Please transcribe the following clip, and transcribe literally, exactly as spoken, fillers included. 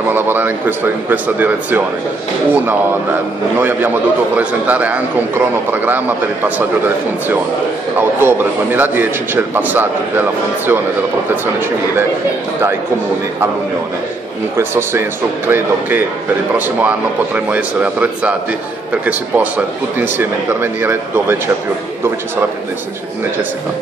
Lavorare in questa, in questa direzione. Uno, noi abbiamo dovuto presentare anche un cronoprogramma per il passaggio delle funzioni. A ottobre duemiladieci c'è il passaggio della funzione della protezione civile dai comuni all'Unione. In questo senso credo che per il prossimo anno potremo essere attrezzati perché si possa tutti insieme intervenire dove c'è più, dove ci sarà più necessità.